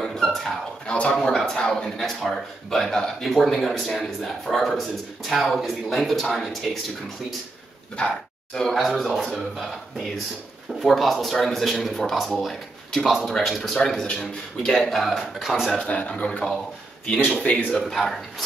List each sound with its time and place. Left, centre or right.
0.0 s a sound: centre
1.1 s a man's voice: centre
8.0 s a man's voice: left
8.5 s a man's voice: centre
15.8 s a man's voice: left
16.3 s a man's voice: centre
17.5 s a man's voice: left
17.7 s a man's voice: centre